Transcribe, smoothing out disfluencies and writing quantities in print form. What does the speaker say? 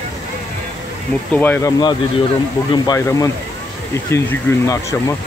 Mutlu bayramlar diliyorum. Bugün bayramın ikinci günün akşamı.